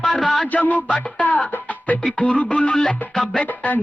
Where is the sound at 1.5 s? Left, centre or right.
Left.